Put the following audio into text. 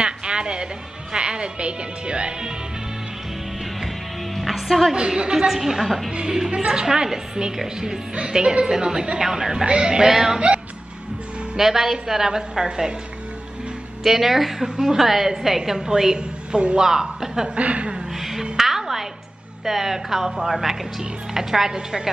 I added bacon to it. I saw you. Get down. I was trying to sneak her. She was dancing on the counter back there. Well, nobody said I was perfect. Dinner was a complete flop. I liked the cauliflower mac and cheese. I tried to trick